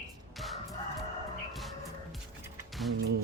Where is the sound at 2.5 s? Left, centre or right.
Centre.